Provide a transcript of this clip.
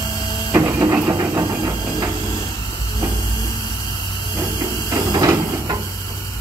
(no speech)